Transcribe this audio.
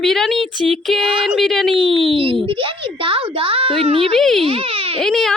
Biryani, chicken biryani. Biryani দাও দাও। তুই নিবি? এই নে।